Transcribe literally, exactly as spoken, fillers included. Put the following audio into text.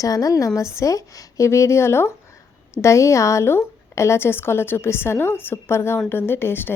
Channel. నమస్తే. ఈ వీడియోలో దహి ఆలు ఎలా చేసుకోవాలో చూపిస్తాను. సూపర్గా ఉంటుంది టేస్ట్.